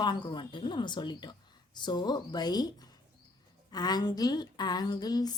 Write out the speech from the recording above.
கான்க்ருவன்ட்டுன்னு நம்ம சொல்லிட்டோம். So by angle angle.